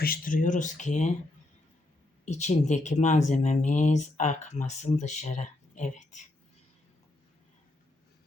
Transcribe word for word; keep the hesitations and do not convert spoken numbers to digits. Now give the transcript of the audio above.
Yapıştırıyoruz ki içindeki malzememiz akmasın dışarı. Evet.